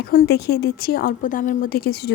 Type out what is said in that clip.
এখন দেখিয়ে দিচ্ছি অল্প দামের মধ্যে কিছু।